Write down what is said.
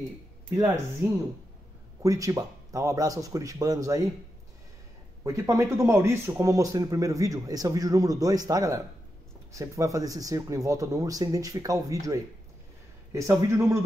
Pilarzinho, Curitiba. Tá? Um abraço aos curitibanos aí. O equipamento do Maurício, como eu mostrei no primeiro vídeo, esse é o vídeo número 2, tá, galera? Sempre vai fazer esse círculo em volta do número sem identificar o vídeo aí. Esse é o vídeo número